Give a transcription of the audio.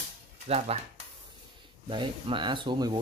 Da vàng. Đấy, mã số 14.